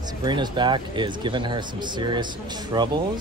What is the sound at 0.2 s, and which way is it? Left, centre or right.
Speech, centre.